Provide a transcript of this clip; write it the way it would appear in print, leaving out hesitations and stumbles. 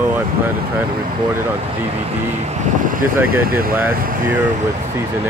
I plan to try to record it onto DVD, just like I did last year with Season